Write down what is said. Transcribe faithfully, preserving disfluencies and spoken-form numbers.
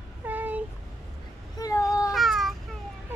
Hej. Hej då.